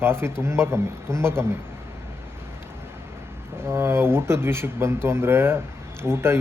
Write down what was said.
Coffee ತುಂಬ ಕಮ್ಮಿ, ತುಂಬ ಕಮ್ಮಿ. ಊಟದ ವಿಷಯಕ್ಕೆ ಬಂತು ಅಂದರೆ ಊಟ.